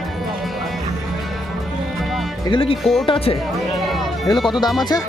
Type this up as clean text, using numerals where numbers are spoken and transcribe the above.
এগুলো কি কোট আছে? এগুলো কত দাম আছে?